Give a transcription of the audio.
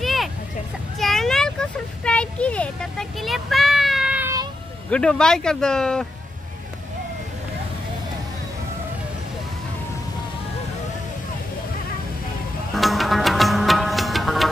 Channel को subscribe कीजिए। तब तक के लिए बाय। गुड्डू बाय कर दो।